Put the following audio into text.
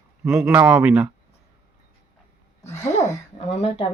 মুখ নামাবি না। হলো আমার মা।